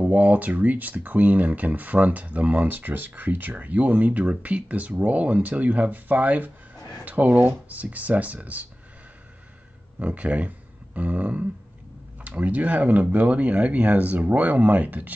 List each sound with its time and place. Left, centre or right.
0.0 s speech: right
9.9 s speech: right